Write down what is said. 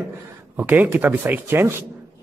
Oke, kita bisa exchange.